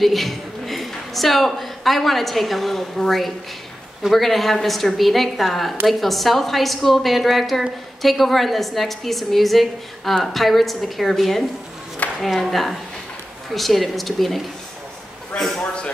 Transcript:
So I want to take a little break. And we're going to have Mr. Bienick, the Lakeville South High School band director, take over on this next piece of music, Pirates of the Caribbean. And appreciate it, Mr. Bienick. French horn.